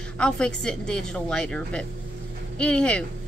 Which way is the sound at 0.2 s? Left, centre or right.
Centre.